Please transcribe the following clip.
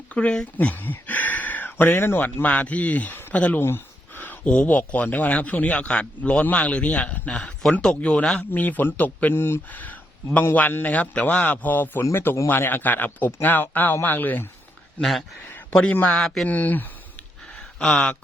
เกรก วันนี้น้าหนวดมาที่พัทลุง โอ้บอกก่อนได้ว่านะครับ ช่วงนี้อากาศร้อนมากเลยที่เนี่ยนะฝนตกอยู่นะ มีฝนตกเป็น บางวันนะครับ แต่ว่าพอฝนไม่ตกลงมาเนี่ยอากาศอับอบง้าวอ้าวมากเลย นะฮะพอดีมาเป็น